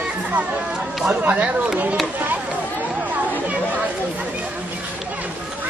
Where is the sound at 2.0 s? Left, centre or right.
Right.